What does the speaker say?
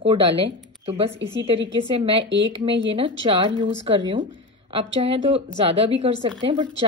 को डालें। तो बस इसी तरीके से मैं एक में ये ना 4 यूज़ कर रही हूँ, आप चाहें तो ज़्यादा भी कर सकते हैं, बट।